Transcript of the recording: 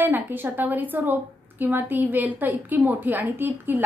ना की शतावरीचं रोप किंवा ती वेल तर इतकी मोठी आणि ती इतकी.